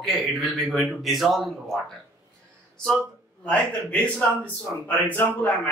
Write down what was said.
Okay, it will be going to dissolve in the water. So like that, based on this one, for example, I am